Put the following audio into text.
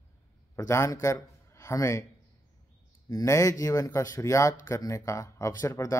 प्रदान कर हमें नए जीवन का शुरुआत करने का अवसर प्रदान।